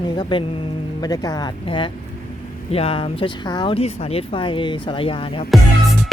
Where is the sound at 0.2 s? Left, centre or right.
Left.